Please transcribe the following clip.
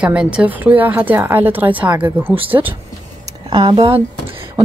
Medikamente. Früher hat er alle 3 Tage gehustet, aber und